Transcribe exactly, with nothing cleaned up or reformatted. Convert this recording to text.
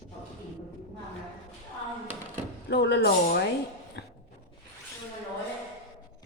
โลละร้อย โลละร้อย.